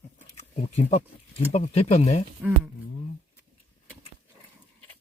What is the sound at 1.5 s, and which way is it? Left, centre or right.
Speech, left.